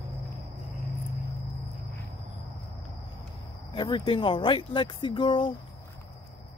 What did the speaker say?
Everything all right, Lexi girl?